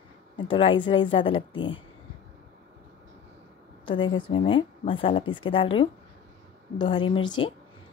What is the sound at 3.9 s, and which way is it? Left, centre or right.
Speech, centre.